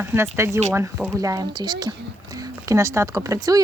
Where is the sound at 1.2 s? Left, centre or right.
Right.